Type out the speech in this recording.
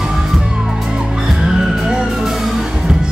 Forever.